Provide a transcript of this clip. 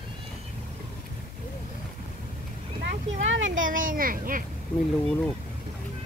ป้าคิดว่ามันเดินไปไหนอ่ะ ไม่รู้ลูก